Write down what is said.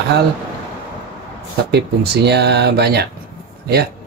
Mahal, tapi fungsinya banyak ya.